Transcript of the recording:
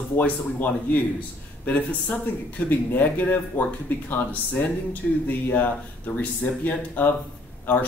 Voice that we want to use. But if it's something that could be negative or it could be condescending to the recipient of our